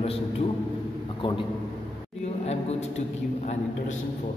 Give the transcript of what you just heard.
Introduction to Accounting. Here I am going to give an introduction for